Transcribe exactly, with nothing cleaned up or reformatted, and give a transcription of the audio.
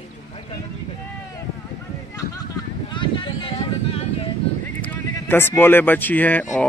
दस बॉलें बची है और।